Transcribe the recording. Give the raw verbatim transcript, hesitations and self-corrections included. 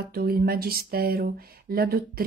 Il magistero, la dottrina.